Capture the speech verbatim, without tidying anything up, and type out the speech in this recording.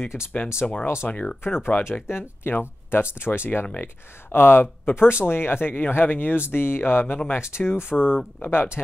You could spend somewhere else on your printer project, then, you know, that's the choice you got to make. Uh, but personally, I think, you know, having used the uh MendelMax two for about ten